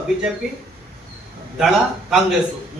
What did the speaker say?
BJP, Dal, Congress.